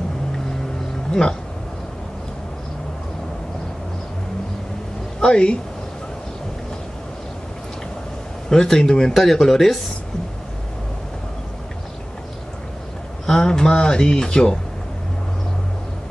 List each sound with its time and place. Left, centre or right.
5.2 s speech: left
8.5 s speech: centre
13.3 s speech: centre